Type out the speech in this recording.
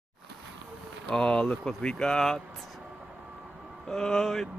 Oh, look what we got. Oh, it